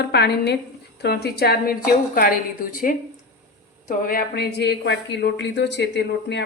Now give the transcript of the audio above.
પાણીને 3થી 4 મિનિટ જેવું ઉકાળી લીધું છે. તો હવે આપણે જે એક વાટકી લોટ લીધો છે તે લોટને.